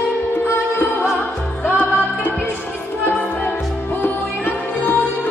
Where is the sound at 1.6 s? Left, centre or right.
Left.